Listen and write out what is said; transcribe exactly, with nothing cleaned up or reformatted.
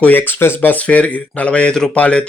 Express bus fair నలభై ఐదు రూపాయలు.